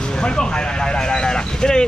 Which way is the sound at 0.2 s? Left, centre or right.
Left.